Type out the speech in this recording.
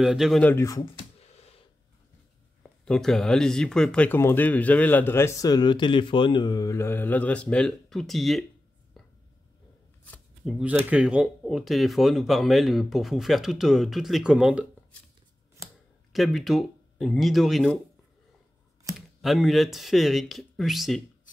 La diagonale du fou. Donc allez-y, vous pouvez précommander. Vous avez l'adresse, le téléphone, l'adresse mail, tout y est. Ils vous accueilleront au téléphone ou par mail pour vous faire toutes les commandes. Kabuto, Nidorino, Amulette féerique UC.